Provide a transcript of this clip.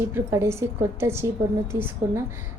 చీపురు పడేసి కొత్త చీపురును తీసుకున్న.